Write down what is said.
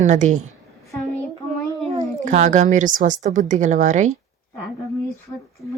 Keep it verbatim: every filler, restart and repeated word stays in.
ఉన్నది. సమీపమై ఉన్నది. కాగా మీరు స్వస్థ బుద్ధి గలవారై కాగా మీరు స్వస్థ.